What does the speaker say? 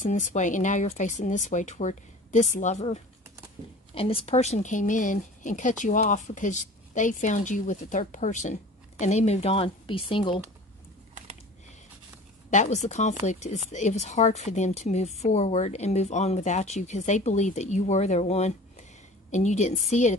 This way, and now you're facing this way toward this lover. And this person came in and cut you off because they found you with a third person and they moved on, be single. That was the conflict, is it was hard for them to move forward and move on without you because they believed that you were their one and you didn't see it.